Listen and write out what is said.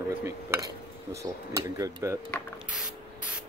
With me, but this will be a good bit.